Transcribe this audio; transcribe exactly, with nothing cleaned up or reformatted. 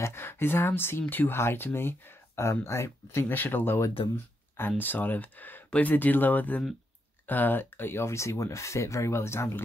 His arms seem too high to me. Um, I think they should have lowered them and sort of, but if they did lower them, uh, it obviously wouldn't have fit very well. His arms would